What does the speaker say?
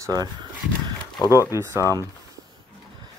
So I got this.